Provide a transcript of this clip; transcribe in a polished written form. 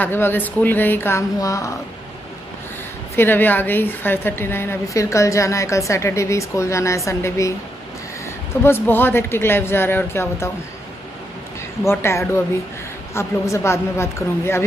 आगे भागे स्कूल गई, काम हुआ, फिर अभी आ गई 5:39। अभी फिर कल जाना है, कल सैटरडे भी स्कूल जाना है, संडे भी। तो बस बहुत हेक्टिक लाइफ जा रहा है और क्या बताऊँ, बहुत टायर्ड हूँ अभी। आप लोगों से बाद में बात करूँगी। अभी।